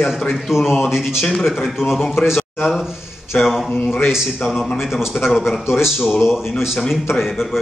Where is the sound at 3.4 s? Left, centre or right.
Centre.